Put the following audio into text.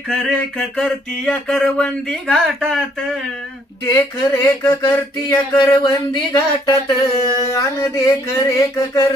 रेख करती या करवंदी घाटात. देख रेख करती या करवंदी घाटात, अन देख रेख कर.